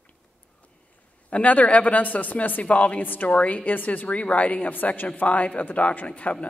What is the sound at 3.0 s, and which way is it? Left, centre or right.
A woman's voice, left.